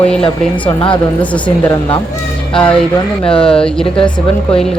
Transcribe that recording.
கோயில் அப்படின்னு சொன்னால் அது வந்து சுசீந்திரம் தான். இது வந்து இருக்கிற சிவன் கோயில்.